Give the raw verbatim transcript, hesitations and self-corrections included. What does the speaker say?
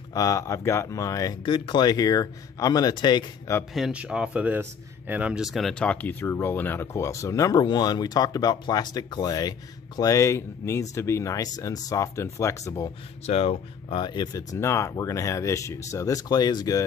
Uh, I've got my good clay here. I'm gonna take a pinch off of this, and I'm just gonna talk you through rolling out a coil. So number one, we talked about plastic clay. Clay needs to be nice and soft and flexible. So, uh, if it's not, we're gonna have issues. So this clay is good.